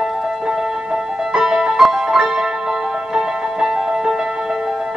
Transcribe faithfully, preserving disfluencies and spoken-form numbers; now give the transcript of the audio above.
(no speech)